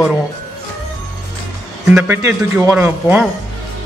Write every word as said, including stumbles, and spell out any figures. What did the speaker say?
வருவோம். இந்த பெட்டியை தூக்கி ஓரம் வைப்போம்.